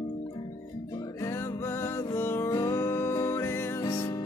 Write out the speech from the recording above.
Whatever the road is.